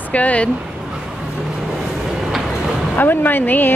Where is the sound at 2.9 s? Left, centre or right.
Left.